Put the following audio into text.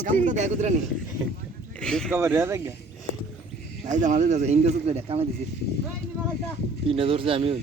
Discovery আছে। ভাই, আমাদের কাছে হিন্দু সুত্রে কামাই দিছি। তিনটা ধরছে আমি।